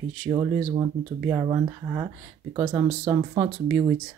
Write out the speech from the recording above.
She always wants me to be around her because I'm fun to be with.